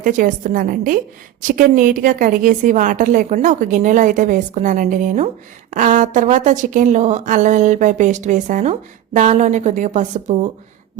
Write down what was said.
అయితే చేస్తున్నానండి. చికెన్ నీట్గా కడిగేసి వాటర్ లేకుండా ఒక గిన్నెలో అయితే వేసుకున్నానండి నేను. ఆ తర్వాత చికెన్లో అల్లం వెల్లుల్లిపాయ పేస్ట్ వేసాను. దానిలోనే కొద్దిగా పసుపు,